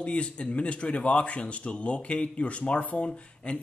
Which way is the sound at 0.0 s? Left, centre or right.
Left.